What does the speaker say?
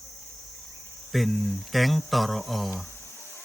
เป็นแก๊งตรอ.